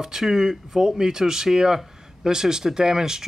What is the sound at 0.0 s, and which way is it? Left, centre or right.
Speech, centre.